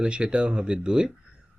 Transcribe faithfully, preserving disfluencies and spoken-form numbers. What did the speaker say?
সেটাও হবে দুই।